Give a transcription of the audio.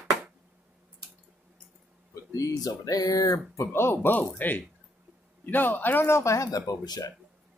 Put these over there. Put, oh, Bo, hey. You know, I don't know if I have that Bo Bichette.